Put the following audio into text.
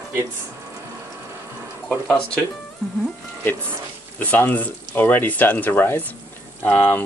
It's 2:15. The sun's already starting to rise.